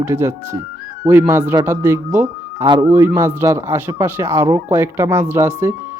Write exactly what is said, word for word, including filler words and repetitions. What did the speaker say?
উঠে যাচ্ছি। ওই মাজরাটা দেখব, আর ওই মাজরার আশেপাশে আরও কয়েকটা মাজরা আছে।